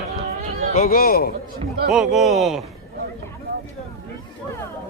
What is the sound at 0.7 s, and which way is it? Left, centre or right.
Speech, left.